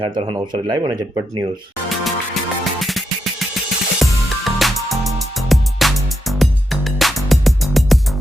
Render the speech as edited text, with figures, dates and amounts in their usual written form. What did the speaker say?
નિહાળતા રહો નવસારી લાઈવ અને ઝટપટ ન્યૂઝ.